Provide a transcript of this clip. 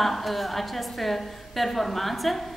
Această performanță.